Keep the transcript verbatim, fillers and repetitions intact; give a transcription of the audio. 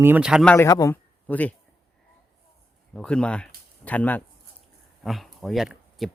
นี้มันชันมากเลยครับผม ดูสิ เราขึ้นมาชันมาก เอาขออนุญาตเก็บ